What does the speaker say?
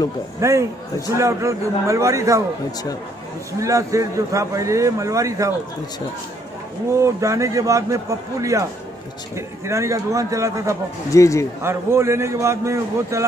का? नहीं, बिस्मिल्लाह होटल मलवारी था वो। अच्छा। बिस्मिल्लाह सेठ जो था पहले मलवारी था वो। अच्छा। वो जाने के बाद में पप्पू लिया। अच्छा। किराने का दुकान चलाता था पप्पू। जी जी। और वो लेने के बाद में वो चला।